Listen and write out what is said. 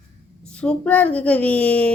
சூப்பராக இருக்குது கவி.